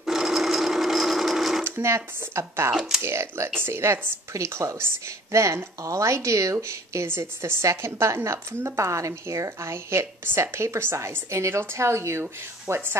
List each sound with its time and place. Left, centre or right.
0.0 s sewing machine: centre
1.6 s a woman's voice: right
2.7 s speech: centre
3.0 s a woman's voice: right